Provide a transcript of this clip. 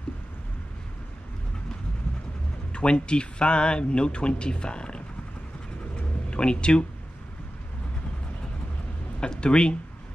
25, no 25. 22. A 3.